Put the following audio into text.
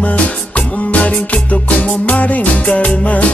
Como mar inquieto, como mar en calma.